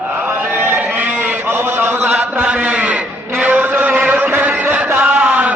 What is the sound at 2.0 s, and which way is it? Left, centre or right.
Mantra, right.